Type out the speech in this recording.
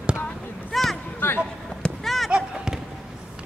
Да! Да!